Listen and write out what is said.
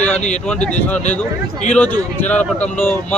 కానీ ఎటువంటి దేశాలు లేదు. ఈరోజు చీరాలపట్నంలో మా